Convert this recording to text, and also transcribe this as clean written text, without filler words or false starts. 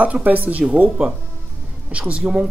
Quatro peças de roupa, a gente conseguiu montar.